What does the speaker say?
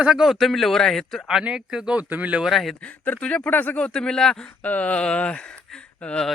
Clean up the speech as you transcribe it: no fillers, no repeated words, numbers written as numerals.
असा गौतमी लवर आहे, तर अनेक गौतमी लवर आहेत, तर तुझ्या पुढं असं गौतमीला.